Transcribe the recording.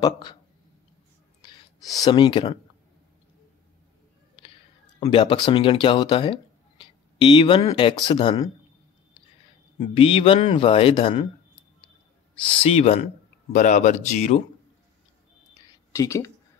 व्यापक समीकरण। व्यापक समीकरण क्या होता है? a1x धन b1y धन c1 बराबर 0, ठीक है।